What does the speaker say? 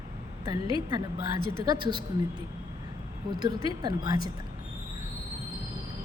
తల్లి తన బాధ్యతగా చూసుకునిద్ది, కూతురుది తన బాధ్యత.